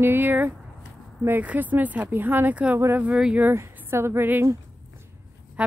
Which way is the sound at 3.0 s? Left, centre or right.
Centre.